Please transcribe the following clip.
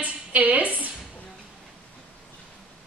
Is.